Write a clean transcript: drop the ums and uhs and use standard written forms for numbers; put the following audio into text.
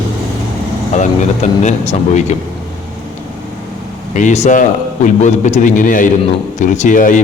അതങ്ങനെ തന്നെ സംഭവിക്കും. ഈസ ഉത്ബോധിപ്പിച്ചത് ഇങ്ങനെയായിരുന്നു: തീർച്ചയായും.